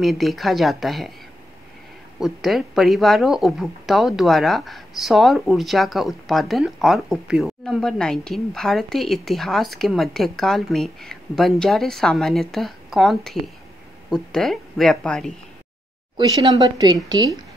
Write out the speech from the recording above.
में देखा जाता है? उत्तर, परिवारों उपभोक्ताओं द्वारा सौर ऊर्जा का उत्पादन और उपयोग। नंबर 19, भारतीय इतिहास के मध्यकाल में बंजारे सामान्यतः कौन थे? उत्तर, व्यापारी। Question number 20।